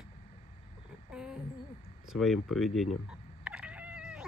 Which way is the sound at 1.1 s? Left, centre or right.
Centre.